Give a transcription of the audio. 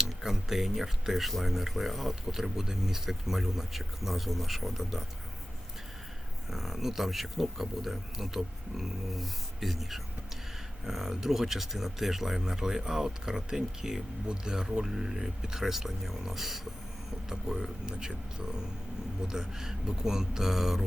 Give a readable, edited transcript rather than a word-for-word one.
Контейнер, теж linear layout, котрий буде містити малюночок, назву нашого додатка. Ну, там ще кнопка буде, ну то, ну, пізніше. Друга частина теж linear layout, коротенький, буде роль підкреслення у нас такої, значить, буде виконувати.